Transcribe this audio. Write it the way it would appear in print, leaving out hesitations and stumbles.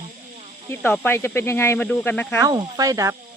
ที่ต่อไปจะเป็นยังไงมาดูกันนะคะ เอ้าไฟดับ